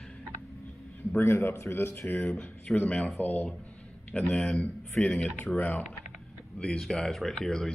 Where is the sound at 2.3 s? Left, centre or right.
Left.